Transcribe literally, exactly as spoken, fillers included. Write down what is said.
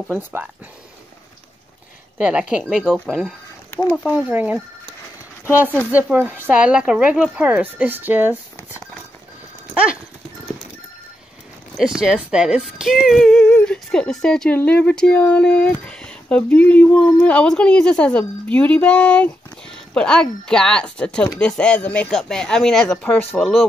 Open spot that I can't make open. Oh, my phone's ringing. Plus a zipper side like a regular purse. It's just, ah, it's just that it's cute. It's got the Statue of Liberty on it. A beauty woman. I was gonna use this as a beauty bag, but I got to tote this as a makeup bag. I mean, as a purse for a little.